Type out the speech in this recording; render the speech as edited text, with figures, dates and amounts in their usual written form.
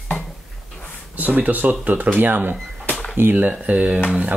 Subito sotto troviamo il